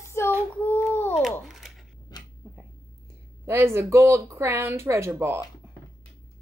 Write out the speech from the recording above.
So cool. Okay. That is a gold crown treasure bot.